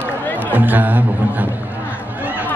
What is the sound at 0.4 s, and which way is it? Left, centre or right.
A man's voice, right.